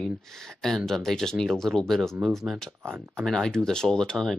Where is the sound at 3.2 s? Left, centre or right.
Centre.